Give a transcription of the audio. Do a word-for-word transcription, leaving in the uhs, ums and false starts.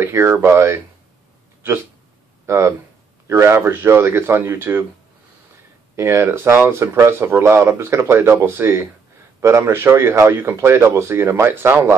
Here by just um, your average Joe that gets on YouTube, and it sounds impressive or loud. I'm just gonna play a double C, but I'm gonna show you how you can play a double C and it might sound loud.